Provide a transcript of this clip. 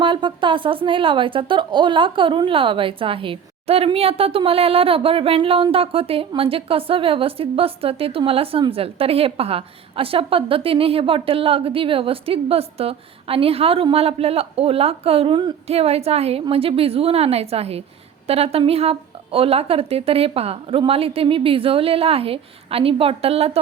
रुमाल फक्त असाच नाही लावायचा, तर ओला करून लावायचा आहे. तर मी आता तुम्हाला याला रबर बँड लावून दाखवते, म्हणजे कसं व्यवस्थित बसतं ते तुम्हाला समजेल. तर हे पहा, अशा पद्धतीने हे बॉटलला अगदी व्यवस्थित बसतं आणि हा रुमाल आपल्याला ओला करून ठेवायचा आहे, म्हणजे भिजवून आणायचा आहे. तर आता मी हा ओला करते. तर हे पहा, रुमाल इथे मी भिजवलेला आहे आणि बॉटलला तो.